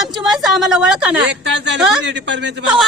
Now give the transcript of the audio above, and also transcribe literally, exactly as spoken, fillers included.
आमची माणसं आम्हाला ओळखा ना. एक तास झाले. डिपार्टमेंट.